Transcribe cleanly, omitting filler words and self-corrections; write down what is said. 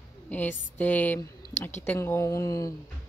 Aquí tengo un